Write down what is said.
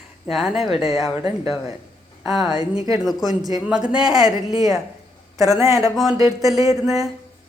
ഞാനെവിടെ അവിടെ ഉണ്ടവൻ. ആ ഇനി കിടന്ന് കൊഞ്ച് ഉമ്മക്ക് നേരമില്ല. ഇത്ര നേരം മോന്റെ അടുത്തല്ലേ ഇരുന്ന്.